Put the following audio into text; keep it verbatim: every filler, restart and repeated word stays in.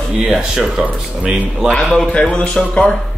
Yeah, show cars. I mean, like, I'm okay with a show car.